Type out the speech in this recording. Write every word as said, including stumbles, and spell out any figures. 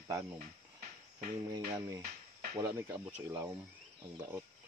Tanom. Kaning mga ingani, wala ni kaabot sa ilawom ang daot.